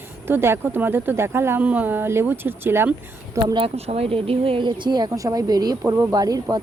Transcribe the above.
তো দেখো তোমাদের তো দেখালাম, লেবু ছিঁড়ছিলাম। তো আমরা এখন সবাই রেডি হয়ে গেছি, এখন সবাই বেরিয়ে পড়বো বাড়ির পথ।